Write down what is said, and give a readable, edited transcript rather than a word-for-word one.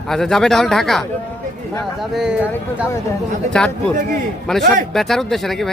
আচ্ছা, যাবে তাহলে ঢাকা, চাঁদপুর, মানে সব বেচার উদ্দেশ্যে নাকি ভাই?